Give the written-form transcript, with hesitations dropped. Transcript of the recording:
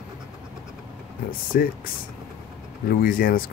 Out of 6. Louisiana.